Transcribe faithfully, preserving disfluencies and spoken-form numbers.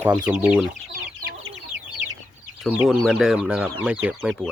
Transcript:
ความสมบูรณ์ สมบูรณ์เหมือนเดิมนะครับ ไม่เจ็บไม่ป่วย